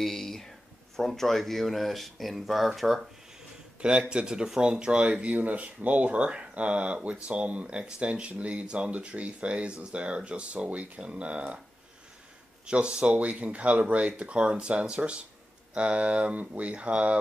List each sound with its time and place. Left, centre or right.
0.0 s a sound: centre
0.9 s speech: centre
3.8 s speech: right
12.6 s speech: right